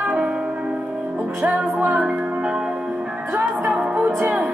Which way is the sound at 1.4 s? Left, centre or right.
Right.